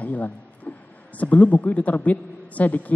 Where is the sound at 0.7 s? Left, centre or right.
Left.